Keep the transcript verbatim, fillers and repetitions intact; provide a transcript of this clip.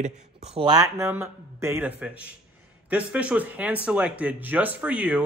Platinum betta fish. This fish was hand-selected just for you.